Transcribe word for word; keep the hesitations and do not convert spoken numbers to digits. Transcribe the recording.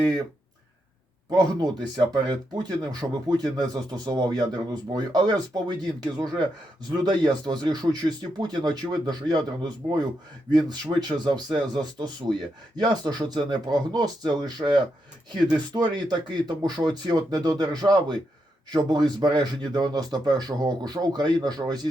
Прогнутися перед Путіним, щоб Путін не застосував ядерну зброю. Але з поведінки, з уже з людоєдства, з рішучості Путіна, очевидно, що ядерну зброю він швидше за все застосує. Ясно, що це не прогноз, це лише хід історії такий, тому що оці от недодержави, що були збережені дев'яносто першого року, що Україна, що Російська.